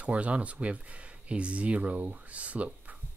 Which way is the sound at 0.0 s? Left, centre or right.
Right.